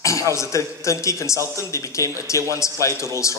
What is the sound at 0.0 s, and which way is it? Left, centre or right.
A man's voice, left.